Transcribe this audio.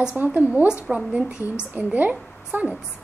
As one of the most prominent themes in their sonnets.